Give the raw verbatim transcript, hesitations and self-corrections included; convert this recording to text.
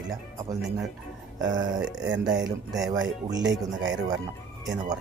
അപ്പോൾ നിങ്ങൾ എന്തായാലും ദയവായി ഉള്ളിലേക്കൊന്ന് കയറി വരണം എന്ന് പറഞ്ഞു.